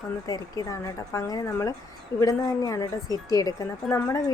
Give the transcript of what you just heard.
ഒന്ന് തിരക്കിയതാണ് കേട്ടോ. അപ്പോൾ അങ്ങനെ നമ്മൾ ഇവിടുന്ന് തന്നെയാണ് കേട്ടോ സെറ്റ് എടുക്കുന്നത്. അപ്പോൾ നമ്മുടെ